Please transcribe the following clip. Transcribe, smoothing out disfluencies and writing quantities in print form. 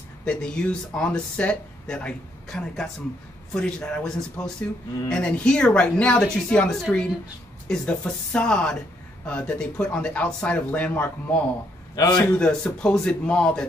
That they use on the set that I kind of got some footage that I wasn't supposed to. And then here, right now, that you see on the screen is the facade that they put on the outside of Landmark Mall to the supposed mall that